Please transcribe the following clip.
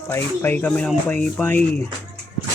Paypay kami ng paypay.